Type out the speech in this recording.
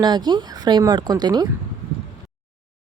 ಚೆನ್ನಾಗಿ ಫ್ರೈ ಮಾಡ್ಕೊತೀನಿ.